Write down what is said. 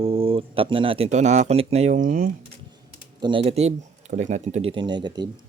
Tap na natin to. Nakakonect na yung ito negative. Connect natin to dito yung negative.